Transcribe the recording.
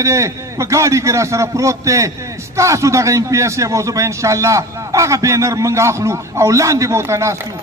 دی، په ګاډي کې را سره پروت دی. ستاسو دغه MPA صاحب او زه به انشاءالله هغه بینر موږ اخلو او لاندې به ورته ناست یو.